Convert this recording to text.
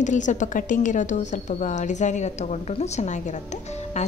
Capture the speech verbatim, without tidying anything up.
ಇದರಲ್ಲಿ ಸ್ವಲ್ಪ ಕಟ್ಟಿಂಗ್ ಇರೋದು, ಸ್ವಲ್ಪ ಡಿಸೈನ್ ಇರೋದು ತೊಗೊಂಡ್ರು ಚೆನ್ನಾಗಿರುತ್ತೆ.